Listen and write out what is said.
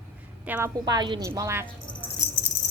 แต่ว่าผู้บ่าวอยู่นี่บ่มัก